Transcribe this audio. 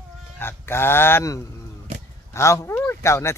ฮักกัน เอา อุ้ย 9 นา